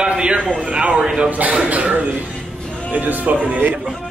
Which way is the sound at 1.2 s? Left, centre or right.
Right.